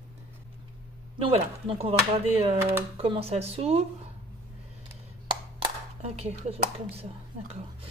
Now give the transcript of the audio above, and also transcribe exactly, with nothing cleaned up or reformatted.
Donc voilà, donc on va regarder euh, comment ça s'ouvre. Ok, ça s'ouvre comme ça, d'accord.